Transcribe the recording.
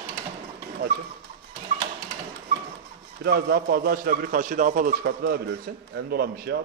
Açın. Biraz daha fazla açılabilir, kaşığı daha fazla çıkartabilirsin. Elinde olan bir şey.